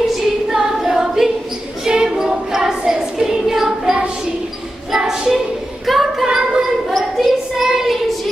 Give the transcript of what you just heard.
Žito drobi, že moka se skrinjo praši, praši, ko kamen vrti se in.